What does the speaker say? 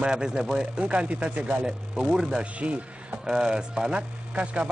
Mai aveți nevoie în cantități egale urdă și spanac, cașcaval.